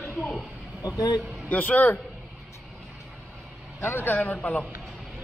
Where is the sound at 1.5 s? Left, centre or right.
Left.